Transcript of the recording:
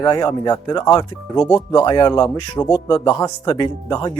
Cerrahi ameliyatları artık robotla ayarlanmış, robotla daha stabil, daha